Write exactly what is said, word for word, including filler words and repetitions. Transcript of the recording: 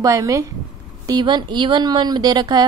Bye में T one E one one में दे रखा है।